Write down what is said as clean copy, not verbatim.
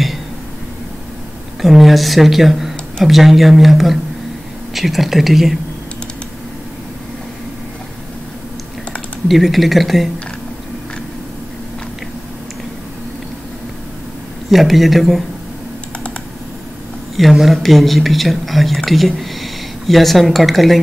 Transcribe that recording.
तो हमने यहाँ से सेव किया। अब जाएंगे हम यहाँ पर चेक करते हैं, ठीक है। डी पे क्लिक करते हैं, यहाँ पे ये देखो ये हमारा PNG picture आ गया, ठीक है। यहाँ से हम कट कर लेंगे।